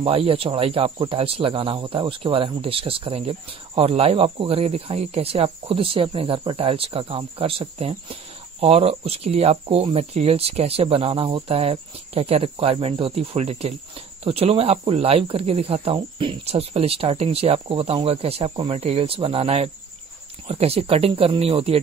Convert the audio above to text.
लंबाई या चौड़ाई का आपको टाइल्स लगाना होता है उसके बारे में हम डिस्कस करेंगे और लाइव आपको करके दिखाएंगे कैसे आप खुद से अपने घर पर टाइल्स का काम कर सकते हैं और उसके लिए आपको मटेरियल्स कैसे बनाना होता है, क्या क्या रिक्वायरमेंट होती है, फुल डिटेल। तो चलो मैं आपको लाइव करके दिखाता हूँ। सबसे पहले स्टार्टिंग से आपको बताऊंगा कैसे आपको मटेरियल्स बनाना है और कैसे कटिंग करनी होती है।